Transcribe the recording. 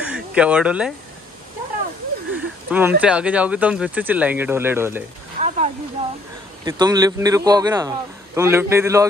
क्या हुआ ढोले? तुम हमसे आगे जाओगे तो हम फिर से चिल्लाएंगे ढोले ढोले। आप आगे जाओ। कि तुम लिफ्ट नहीं रुकवाओगे ना, तुम लिफ्ट नहीं दिलवाओगे।